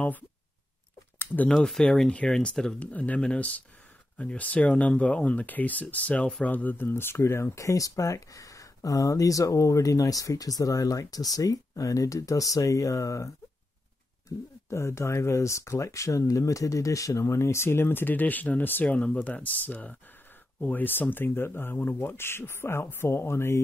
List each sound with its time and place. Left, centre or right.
1.1 s a sound: left
1.5 s speech: centre
2.8 s speech: left
14.7 s speech: left